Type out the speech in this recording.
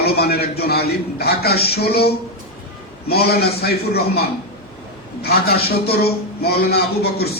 ভালো মানের একজন আলিম। ঢাকা 16 মৌলানা সাইফুর রহমান, ঢাকা 17 মৌলানা আবু বকর।